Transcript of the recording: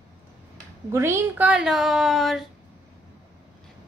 Green color.